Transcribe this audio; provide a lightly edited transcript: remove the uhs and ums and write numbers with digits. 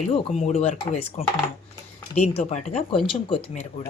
ఒక 3 వరకు వేసుకుంటున్నాను. దీంతో పాటుగా కొంచెం కొత్తిమీర కూడా.